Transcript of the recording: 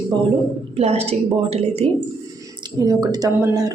Bowl, plastic bottle ఇది. ఇది ఒకటి తెమ్మన్నారు.